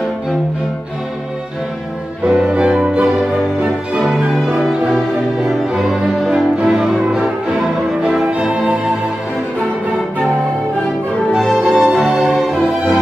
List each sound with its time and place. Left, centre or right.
2.2 s music: centre
5.7 s music: centre
11.3 s music: centre